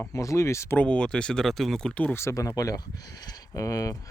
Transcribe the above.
Можливість спробувати сидеративну культуру в себе на полях.